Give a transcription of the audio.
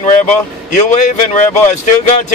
Rebel. You waving, Rebel. I still got